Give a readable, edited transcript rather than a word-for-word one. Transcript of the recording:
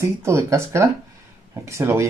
De cáscara. Aquí se lo voy a